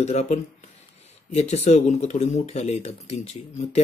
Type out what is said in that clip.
तर आपण याचे सहगुणक थोडे मोठे आले आहेत तीनचे, मग त्या.